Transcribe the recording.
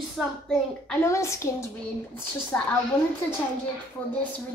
Something. I know my skin's weird, it's just that I wanted to change it for this video.